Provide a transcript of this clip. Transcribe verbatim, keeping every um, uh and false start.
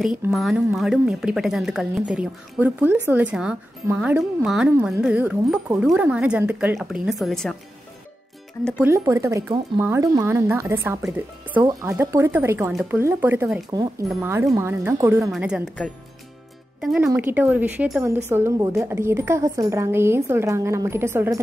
மானும் மாடும் எப்படிப்பட்ட ஜந்துக்கள்னு தெரியும். ஒரு புல் சொல்லிச்சான், மாடும் மானும் வந்து ரொம்ப கொடூரமான ஜந்துக்கள் அப்படின்னு சொல்லிச்சான். அந்த புல்லை பொறுத்த வரைக்கும் மாடும் மானும் தான் அதை சாப்பிடுது. ஸோ அதை பொறுத்த வரைக்கும், அந்த புல்லை பொறுத்த வரைக்கும் இந்த மாடும் மானும் தான் கொடூரமான ஜந்துக்கள். ஒருத்தங்க நம்மக்கிட்ட ஒரு விஷயத்த வந்து சொல்லும்போது அது எதுக்காக சொல்கிறாங்க, ஏன் சொல்கிறாங்க, நம்மக்கிட்ட சொல்கிறது.